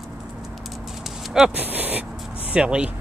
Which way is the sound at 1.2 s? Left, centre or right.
Centre.